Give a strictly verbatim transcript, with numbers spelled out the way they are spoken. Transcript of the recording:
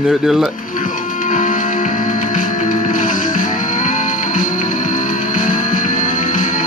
They're, they're like.